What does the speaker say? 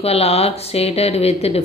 Equal arc shaded with.